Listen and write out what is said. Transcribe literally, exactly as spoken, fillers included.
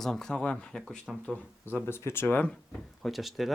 Zamknąłem, jakoś tam to zabezpieczyłem, chociaż tyle.